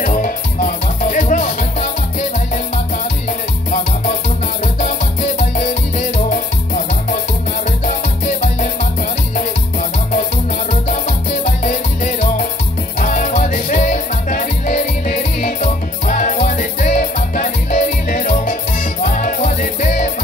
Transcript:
Hagamos una rueda pa' que baile el matarile, hagamos una rueda pa' que baile el hilero, hagamos una rueda pa' que baile el matarile, hagamos una rueda pa' que baile el hilero. Agua de té, matarilerillerito, agua de té, matarilerilero, agua de té.